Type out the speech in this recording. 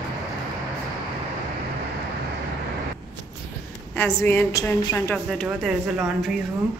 As we enter in front of the door, there is a laundry room.